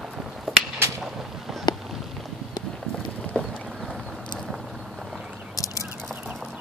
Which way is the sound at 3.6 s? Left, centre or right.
Centre.